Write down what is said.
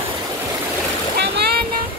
Tamana.